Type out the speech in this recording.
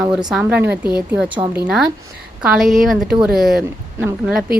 ஒரு சாம்பிராணி வத்தி ஏற்றி வச்சோம் அப்படின்னா காலையிலேயே வந்துட்டு ஒரு நமக்கு நல்லா.